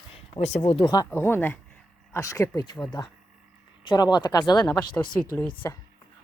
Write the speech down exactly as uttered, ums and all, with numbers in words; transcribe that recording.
Ось воду га- гоне, аж кипить вода. Вчора була така зелена, бачите, освітлюється.